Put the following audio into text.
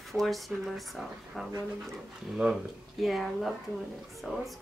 Forcing myself. I want to do it. You love it. Yeah, I love doing it. So it's